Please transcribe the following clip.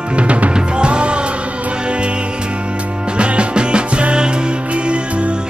Far away, let me take you.